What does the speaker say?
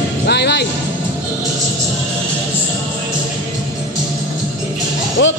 Vai, vai! Op.